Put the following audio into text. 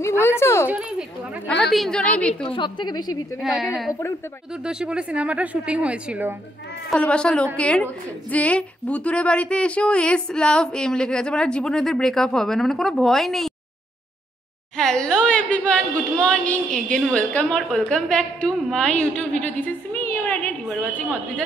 তুমি বলছো আমরা তিনজনেই ভীতু। সব থেকে বেশি ভীতু, আমি ওপরে উঠতে পারি। চতুর্দশী বলে সিনেমাটা শুটিং হয়েছিল। ভালোবাসা লোকের যে ভুতুরে বাড়িতে এসেও S love M লিখে গেছে, মানে জীবনে এদের ব্রেকআপ হবে না, মানে কোনো ভয় নেই। Hello everyone, good morning again, welcome or welcome back to my YouTube video. This is me, your Aryan, you are watching Adrija.